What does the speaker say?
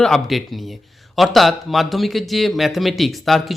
Update নিয়ে। অর্থাৎ মাধ্যমিকের যে ম্যাথামেটিক্স, তার কিছু।